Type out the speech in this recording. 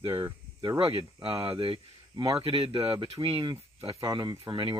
They're rugged. They marketed between, I found them from anywhere.